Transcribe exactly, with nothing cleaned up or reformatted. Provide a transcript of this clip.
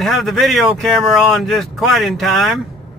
Have the video camera on just quite in time.